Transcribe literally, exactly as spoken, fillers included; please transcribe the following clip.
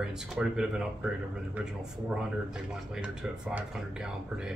It's quite a bit of an upgrade over the original four hundred. They went later to a five hundred gallon per day.